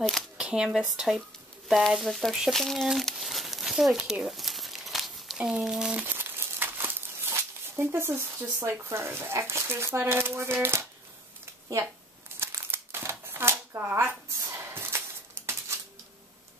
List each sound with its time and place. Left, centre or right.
0.4 s a sound: centre
0.7 s speech: centre
6.0 s speech: right
12.4 s crumpling: right
13.2 s shuffling cards: right
14.3 s a sound: right
15.4 s coin: right